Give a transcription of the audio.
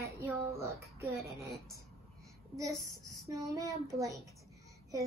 You'll look good in it. The snowman blinked. His